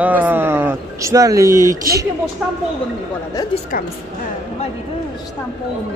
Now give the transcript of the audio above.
Tushunarli. Lekin bu штампованный bo'ladi diskamiz. Nima deydi? Штампованный.